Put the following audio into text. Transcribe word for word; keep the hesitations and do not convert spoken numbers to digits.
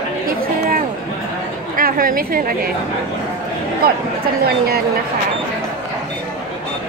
ที่เครื่อง อ้าวทำไมไม่ขึ้น โอเค กดจำนวนเงินนะคะ